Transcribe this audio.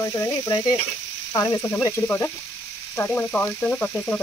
చూడండి, ఇప్పుడైతే కారం వేసుకుంటున్నాము, red chilli powder. Starting మనం సాల్ట్ పసుపు వేసుకున్నాం.